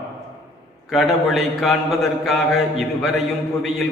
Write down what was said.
கடவுளை காண்பதற்காக இதுவரையும் புவியில்